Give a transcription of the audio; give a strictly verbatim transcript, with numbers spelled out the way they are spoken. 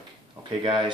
Okay, guys?